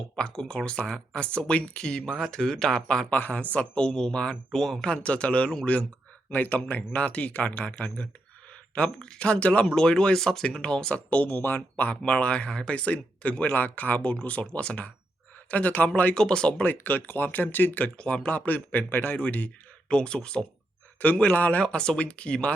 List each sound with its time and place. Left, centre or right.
0.2 s speech: centre
3.1 s speech: left
4.6 s speech: centre
4.9 s speech: left
8.7 s speech: centre
11.1 s speech: left
13.5 s speech: left
16.1 s speech: centre
16.6 s speech: left
17.9 s speech: centre
18.3 s speech: left
19.9 s speech: centre
21.0 s speech: left
21.6 s speech: centre